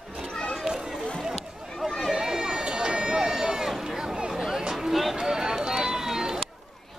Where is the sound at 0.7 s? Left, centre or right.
Right.